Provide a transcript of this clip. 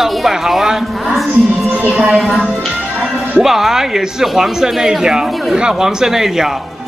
500毫安，500毫安也是黄色那一条，你看黄色那一条。